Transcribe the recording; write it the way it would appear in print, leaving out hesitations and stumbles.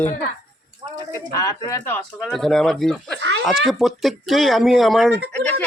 এখানে আমার আজকে প্রত্যেককেই আমি আমার।